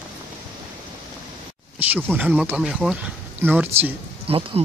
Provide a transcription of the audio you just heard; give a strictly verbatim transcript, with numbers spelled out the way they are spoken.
تشوفون هالمطعم يا اخوان، نورد سي، مطعم.